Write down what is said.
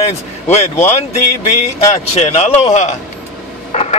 With 1 dB action. Aloha.